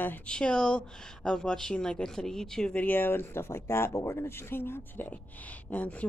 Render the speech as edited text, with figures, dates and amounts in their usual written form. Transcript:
to chill. I was watching, like I said, a YouTube video and stuff like that, but we're going to just hang out today and see.